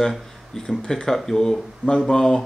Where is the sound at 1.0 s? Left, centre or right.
Centre.